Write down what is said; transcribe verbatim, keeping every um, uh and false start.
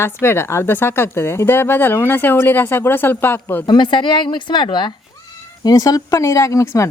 ಜಾಸ್ತಿ ಬೇಡ, ಅರ್ಧ ಸಾಕಾಗ್ತದೆ. ಇದರ ಬದಲು ಹುಣಸೆ ಹುಳಿ ರಸ ಕೂಡ ಸ್ವಲ್ಪ ಹಾಕ್ಬೋದು. ಒಮ್ಮೆ ಸರಿಯಾಗಿ ಮಿಕ್ಸ್ ಮಾಡುವ. ಇನ್ನು ಸ್ವಲ್ಪ ನೀರಾಗಿ ಮಿಕ್ಸ್ ಮಾಡುವ.